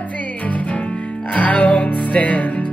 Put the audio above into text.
I won't stand.